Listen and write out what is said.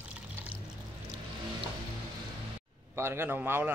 பாருங்கள், நம்ம மாவெல்லாம்.